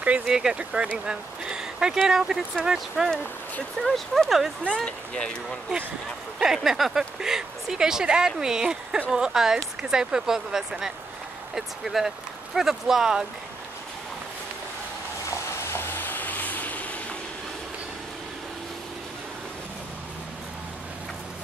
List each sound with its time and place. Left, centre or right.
0.3 s speech: centre
3.8 s speech: centre
4.8 s speech: centre
6.4 s speech: centre
15.2 s vehicle: left